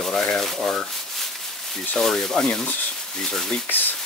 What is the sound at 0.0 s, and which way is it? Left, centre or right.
Rub, centre.